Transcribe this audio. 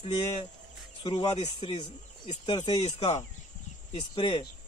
इसलिए शुरुआत इस स्तर से इसका स्प्रे।